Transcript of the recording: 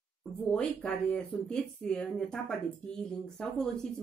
Voi care sunteți în etapa de peeling sau folosiți